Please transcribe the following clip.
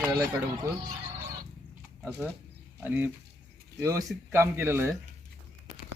केलेलं आहे कडबकून असं आणि व्यवस्थित काम केलेलं आहे.